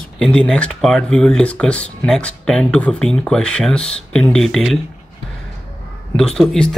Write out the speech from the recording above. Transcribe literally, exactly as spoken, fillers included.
In the next part we will discuss next ten to fifteen questions in detail. दोस्तों इस।